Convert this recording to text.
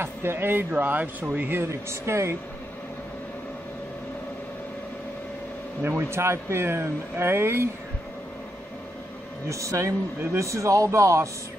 To A drive, so we hit escape. Then we type in A, just same, this is all DOS.